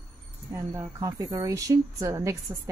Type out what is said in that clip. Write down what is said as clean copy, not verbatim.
And the configuration, the next step.